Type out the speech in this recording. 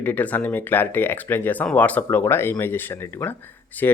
Details అన్ని మీకు క్లారిటీగా ఎక్స్ప్లెయిన్ చేస్తాం. వాట్సాప్లో కూడా ఇమేజెస్ అన్నిటి కూడా షేర్.